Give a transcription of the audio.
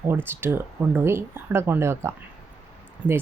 ഓടിച്ചിട്ട് കൊണ്ടുപോയി അവിടെ കൊണ്ടുപോയി വെക്കാം.